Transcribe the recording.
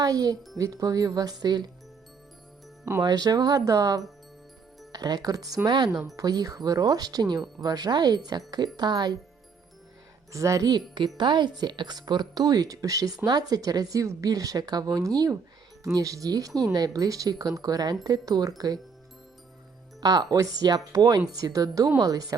Відповів Василь. Майже вгадав. Рекордсменом по їх вирощенню вважається Китай. За рік китайці експортують у 16 разів більше кавунів, ніж їхні найближчі конкуренти турки. А ось японці додумалися.